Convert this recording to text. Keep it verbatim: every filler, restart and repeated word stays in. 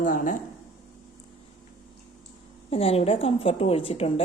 ഞാനിവിടെ കംഫർട്ട് ഒഴിച്ചിട്ടുണ്ട്.